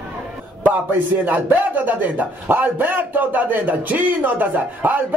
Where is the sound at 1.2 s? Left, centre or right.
Right.